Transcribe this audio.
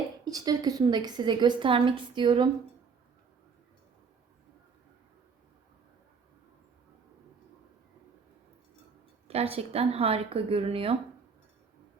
İç dokusunu da size göstermek istiyorum. Gerçekten harika görünüyor.